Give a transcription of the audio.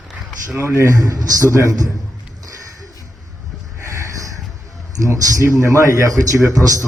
Шановні студенти, ну, слів немає, я хотів би просто.